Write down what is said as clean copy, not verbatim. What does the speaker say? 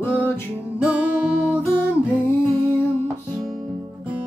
Would you know the names?